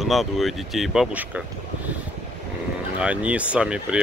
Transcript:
Жена, двое детей, бабушка. Они сами приехали.